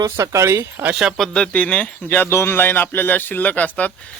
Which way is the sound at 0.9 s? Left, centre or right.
Centre.